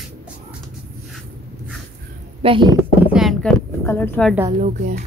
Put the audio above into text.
पहले इसकी सैंड का कलर थोड़ा डल हो गया है।